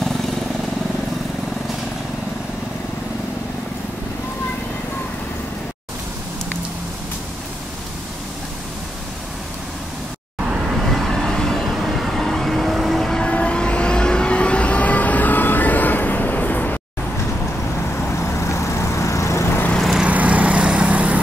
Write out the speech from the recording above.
(no speech)